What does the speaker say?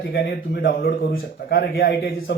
ठिकाणी तुम्ही डाउनलोड करू शकता, कारण हे ITIची.